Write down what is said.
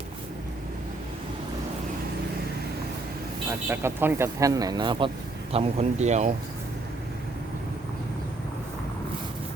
อาจจะกระท่อนกระแท่นหน่อยนะ เพราะทำคนเดียว